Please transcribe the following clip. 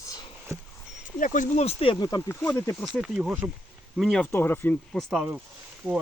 Якось було встидно там підходити, просити його, щоб мені автограф він поставив.